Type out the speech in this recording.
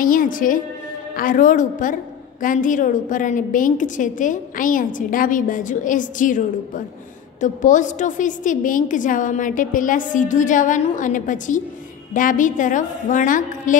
અહીંયા છે આ રોડ ઉપર, ગાંધી રોડ ઉપર, અને બેંક છે તે અહીંયા છે ડાબી બાજુ એસજી રોડ ઉપર. તો પોસ્ટ ઓફિસથી બેંક જવા માટે પહેલાં સીધું જવાનું અને પછી ડાબી તરફ વળાંક.